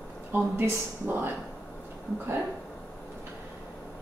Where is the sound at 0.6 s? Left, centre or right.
Right.